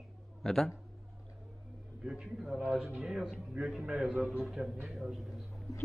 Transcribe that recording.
Neden? Biyokimya acil niye yazar? Biyokimya yazar dururken niye acil yazar?